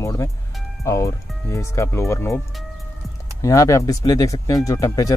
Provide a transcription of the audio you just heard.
Mode में। और ये इसका ब्लोअर नोब, यहाँ पे आप डिस्प्ले देख सकते हो जो टेम्परेचर।